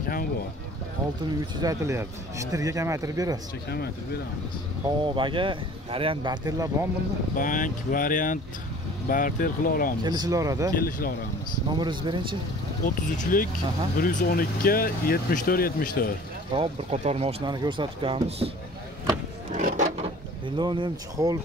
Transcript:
Kam bor. 6300 aytilyapti. Shtirga kamaytirib berasiz. Kamaytirib beramiz. Xo'p, aka, variant barterlar bormi bunda? Bank variant barter qila olamiz. Kelishilaveradi. Kelishilaveramiz. Nomeringizni beringchi. 33lik 112 74 74. Xo'p, bir qator mashinani ko'rsatib qo'yamiz. Milonium чехол.